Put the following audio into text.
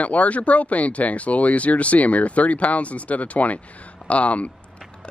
Larger propane tanks, a little easier to see them here, 30 pounds instead of 20.